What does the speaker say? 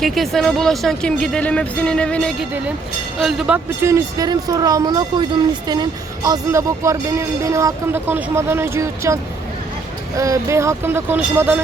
Keke sana bulaşan kim, gidelim hepsinin evine gidelim. Öldü bak bütün hislerim, sonra amına koydum listenin. Ağzında bok var benim hakkımda konuşmadan önce yutacaksın. Benim hakkımda konuşmadan.